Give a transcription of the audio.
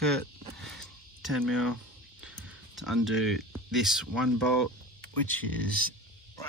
10 mil to undo this one bolt, which is